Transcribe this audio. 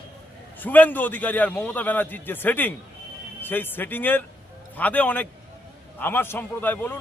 শুভেন্দু অধিকারী আর মমতা ব্যানার্জির যে সেটিং, সেই সেটিংয়ের ফাঁদে অনেক আমার সম্প্রদায় বলুন।